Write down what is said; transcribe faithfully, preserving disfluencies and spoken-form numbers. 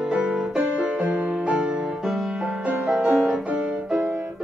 (no speech)